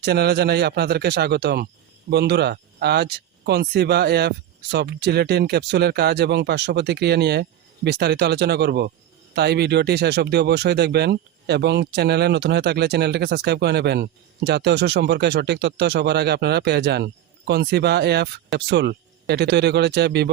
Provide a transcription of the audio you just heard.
চ্যানেলে জানাই আপনাদেরকে স্বাগতম। বন্ধুরা, আজ কনসিভা F soft gelatine ক্যাপসুলের কাজ এবং পার্শ্ব প্রতিক্রিয়া নিয়ে বিস্তারিত আলোচনা করব। তাই ভিডিওটি শেষ অবধি অবশ্যই দেখবেন এবং চ্যানেলে নতুন হয়ে থাকলে চ্যানেলটিকে সাবস্ক্রাইব করে নেবেন, যাতে ওষুধ সম্পর্কে সঠিক তথ্য সবার আগে আপনারা পেয়ে যান। কনসিভা এফ ক্যাপসুল এটি তৈরি করেছে।